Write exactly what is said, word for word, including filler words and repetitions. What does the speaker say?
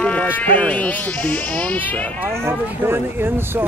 Experienced the onset I haven't been inside.